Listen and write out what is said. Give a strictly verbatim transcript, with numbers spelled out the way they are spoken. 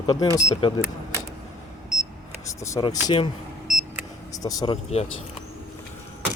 один, сто п'ятдесят, сто сорок сім, сто сорок п'ять.